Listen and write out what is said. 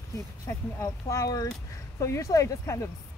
Keep checking out flowers. So usually I just kind of